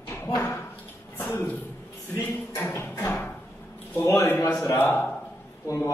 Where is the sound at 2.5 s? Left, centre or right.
Left.